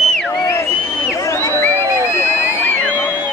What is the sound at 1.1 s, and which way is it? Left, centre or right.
Crowd, left.